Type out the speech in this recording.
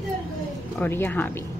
और यहाँ भी।